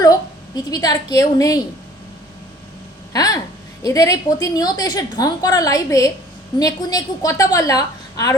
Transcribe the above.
লোক পৃথিবীতে আর কেউ নেই। হ্যাঁ, এদের এই প্রতিনিয়ত এসে ঢং করা লাইভে নেকু নেকু কথা বলা আর।